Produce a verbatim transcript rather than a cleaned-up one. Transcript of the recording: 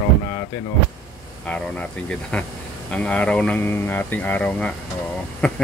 Araw natin, oh. Araw natin kita. Ang araw ng ating araw nga. Oo.